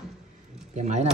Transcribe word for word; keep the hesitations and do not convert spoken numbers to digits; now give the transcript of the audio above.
Cái máy này.